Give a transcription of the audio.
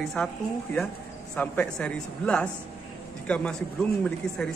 1 ya sampai seri 11. Jika masih belum memiliki seri